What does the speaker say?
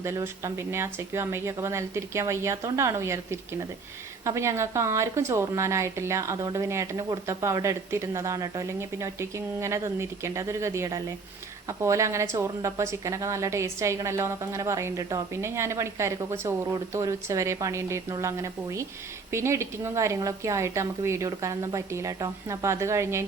കൂടുതലും ഇഷ്ടം. പിന്നെ അച്ഛയ്ക്കും അമ്മയ്ക്കും ഒക്കെ നിലത്തിരിക്കാൻ വയ്യാത്തതുകൊണ്ടാണ് ഉയർത്തിരിക്കുന്നത്. അപ്പോൾ ഞങ്ങൾക്ക് ആർക്കും ചോറുണ്ണാനായിട്ടില്ല. അതുകൊണ്ട് പിന്നെ ഏട്ടന് കൊടുത്തപ്പോൾ അവിടെ എടുത്തിരുന്നതാണ് കേട്ടോ. അല്ലെങ്കിൽ പിന്നെ ഒറ്റയ്ക്ക് ഇങ്ങനെ തിന്നിരിക്കേണ്ട, അതൊരു ഗതികേടല്ലേ. അപ്പോൾ അങ്ങനെ ചോറുണ്ടപ്പോൾ ചിക്കനൊക്കെ നല്ല ടേസ്റ്റ് ആയിക്കണല്ലോ എന്നൊക്കെ അങ്ങനെ പറയുന്നുണ്ട് കേട്ടോ. പിന്നെ ഞാൻ പണിക്കാർക്കൊക്കെ ചോറ് കൊടുത്തു. ഒരു ഉച്ച വരെ പണി ഉണ്ടായിരുന്നുള്ളൂ, അങ്ങനെ പോയി. പിന്നെ എഡിറ്റിങ്ങും കാര്യങ്ങളൊക്കെ ആയിട്ട് നമുക്ക് വീഡിയോ എടുക്കാനൊന്നും പറ്റിയില്ല കേട്ടോ. അപ്പോൾ അത് കഴിഞ്ഞതിന്.